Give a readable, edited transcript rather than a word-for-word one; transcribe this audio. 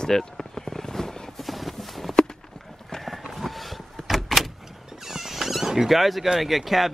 It. You guys are gonna get cab